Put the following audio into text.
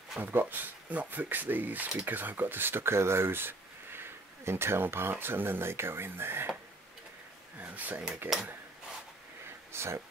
I've got not fixed these because I've got to stucco those internal parts and then they go in there. And same again. So.